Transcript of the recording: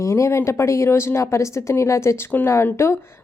నేనే వెంటపడి ఈరోజు నా పరిస్థితిని ఇలా తెచ్చుకున్నా అంటూ.